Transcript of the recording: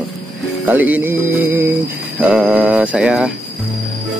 Kali ini saya